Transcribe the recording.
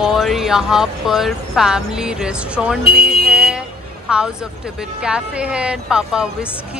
और यहाँ पर फैमिली रेस्टोरेंट भी है, house of Tibet cafe है, पापा विस्की।